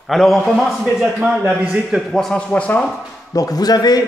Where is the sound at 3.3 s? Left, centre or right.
Left.